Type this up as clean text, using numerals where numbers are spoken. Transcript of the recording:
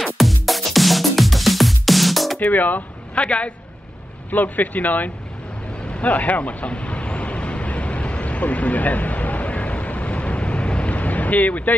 Here we are. Hi guys. Vlog 59. I got hair on my tongue. It's probably from your head. Here with Dave.